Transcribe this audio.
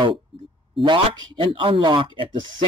Lock and unlock at the same.